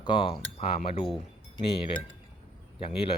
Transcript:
ก็พามาดูนี่เลย อย่างนี้เลย